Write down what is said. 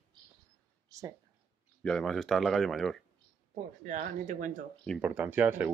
Sí. Y además está en la calle Mayor. Pues ya ni te cuento. Importancia segura.